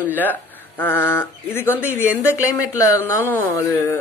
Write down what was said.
இல்லை. இதுக்கு வந்து இது எந்த கிளைமேட்டில் இருந்தாலும் அது.